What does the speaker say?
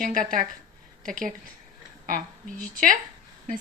Sięga tak, tak jak, o, widzicie?